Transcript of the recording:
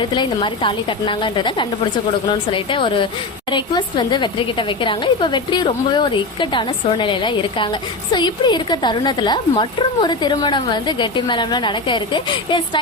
கழுத்துல இந்த மாதிரி தாலி கட்டினாங்கன்றதை கண்டுபிடிச்சு கொடுக்கணும்னு சொல்லிட்டு ஒரு ரெக்வஸ்ட் வந்து வெற்றி கிட்ட வைக்கிறாங்க. இப்ப வெற்றி ரொம்பவே ஒரு இக்கட்டான சூழ்நிலையில இருக்காங்க. சோ இப்படி இருக்க தருணத்துல மற்றும் ஒரு திருமணம் வந்து கெட்டி மேளம்ல நடக்க இருக்கு. எஸ்.